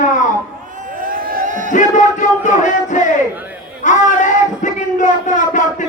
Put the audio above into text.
যে পর্যন্ত হয়েছে আর এক সেকেন্ড আপনারা পারতে।